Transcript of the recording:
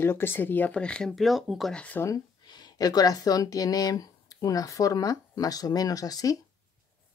Lo que sería, por ejemplo, un corazón. El corazón tiene una forma más o menos así.